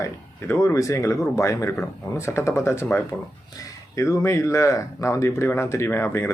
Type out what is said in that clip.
ஏதோ ஒரு விஷயங்களுக்கு ஒரு பயம் இருக்கணும். ஒன்றும் சட்டத்தை பார்த்தாச்சும் பயப்படணும். எதுவுமே இல்லை, நான் வந்து எப்படி வேணால் தெரிவேன் அப்படிங்கிறது.